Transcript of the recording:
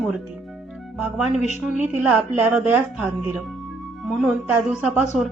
मूर्ती. भगवान विष्णूंनी तिला आपल्या हृदयात स्थान दिलं. म्हणून त्या दिवसापासून.